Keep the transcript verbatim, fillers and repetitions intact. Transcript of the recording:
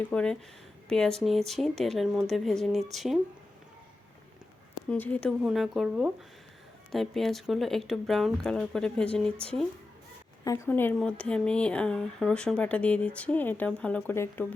করে পেঁয়াজ নিয়েছি, তেলের মধ্যে ভেজে নিচ্ছি। যেহেতু ভুনা করব তাই পেঁয়াজগুলো একটু ব্রাউন কালার করে ভেজে নিচ্ছি। এখন এর মধ্যে আমি রসুন বাটা দিয়ে দিচ্ছি, এটা ভালো করে একটু।